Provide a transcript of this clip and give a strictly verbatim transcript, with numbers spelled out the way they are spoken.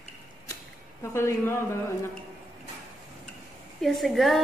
Pakai limau baru enak. Ya segar.